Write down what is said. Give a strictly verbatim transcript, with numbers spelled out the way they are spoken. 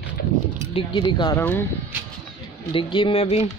डिग्गी दिखा रहा हूँ, डिग्गी में भी।